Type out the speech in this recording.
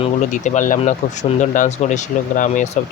গানগুলো দিতে পারলাম না। খুব সুন্দর ডান্স করেছিল গ্রামে সব।